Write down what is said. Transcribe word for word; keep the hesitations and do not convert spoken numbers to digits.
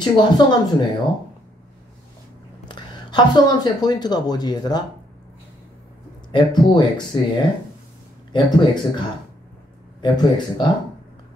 친구 합성함수네요. 합성함수의 포인트가 뭐지, 얘들아? 에프엑스의 에프엑스가 에프엑스가.